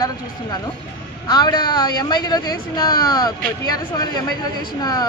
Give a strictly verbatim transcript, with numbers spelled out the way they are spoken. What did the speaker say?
చూస్తున్నాను. ఆవిడ ఎంఐజీలో చేసిన, టీఆర్ఎస్ వాళ్ళు ఎంఐజీలో చేసిన.